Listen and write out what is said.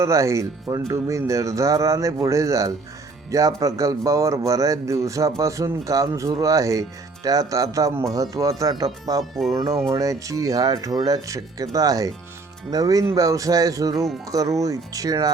राहील, पण तुम्ही निर्धाराने पुढे जाल. ज्या प्रकल्पावर बऱ्याच दिवसापासून काम सुरू आहे, त्यात आता महत्त्वाचा टप्पा पूर्ण होण्याची ह्या आठवड्यात शक्यता आहे. नवीन व्यवसाय सुरू करू इच्छिणार.